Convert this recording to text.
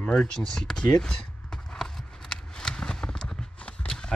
Emergency kit.